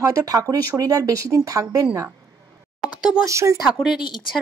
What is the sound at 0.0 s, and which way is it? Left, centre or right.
Speech, right.